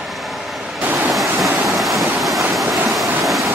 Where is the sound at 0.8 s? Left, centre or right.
Right.